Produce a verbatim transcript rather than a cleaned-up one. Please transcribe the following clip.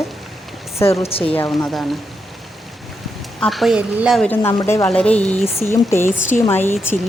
Serve ചെയ്യാവുന്നതാണ്. അപ്പോൾ എല്ലാവരും നമ്മുടെ വളരെ ഈസിയും ടേസ്റ്റിയുമായി ഈ ചില്ലി.